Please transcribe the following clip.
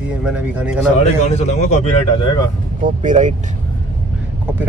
मैंने अभी गाने का नाम सारे गाने चलाऊंगा, कॉपीराइट आ जाएगा। कॉपीराइट।